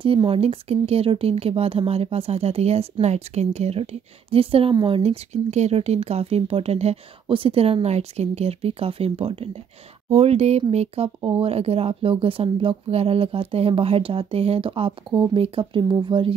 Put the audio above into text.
Morning skin care routine के बाद हमारे पास आ जाती है night skin care routine. जिस तरह morning skin care routine काफ़ी इंपॉर्टेंट है, उसी तरह night skin care भी काफ़ी इंपॉर्टेंट है। Whole day makeup और अगर आप लोग सनब्लॉक वगैरह लगाते हैं, बाहर जाते हैं, तो आपको मेकअप रिमूवर।